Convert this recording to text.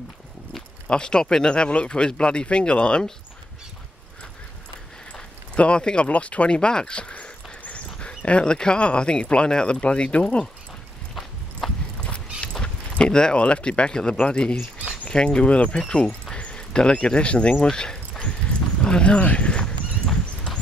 I'll stop in and have a look for his bloody finger limes. Though I think I've lost 20 bucks out of the car. I think it's blown out the bloody door. Either that or I left it back at the bloody Kangarilla petrol delicatessen thing was, I don't know.